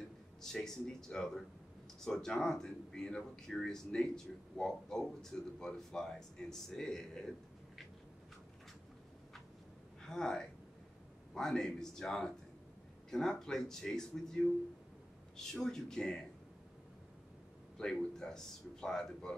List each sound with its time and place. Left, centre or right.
0.4 s speech: centre
10.0 s speech: centre
15.6 s speech: centre
17.7 s speech: centre